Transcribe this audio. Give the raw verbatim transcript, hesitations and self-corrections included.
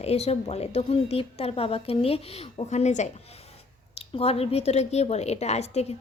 এসব বলে। তখন দীপ তার বাবাকে নিয়ে ওখানে যায়। ঘরের ভিতরে গিয়ে বলে, এটা আজ থেকে।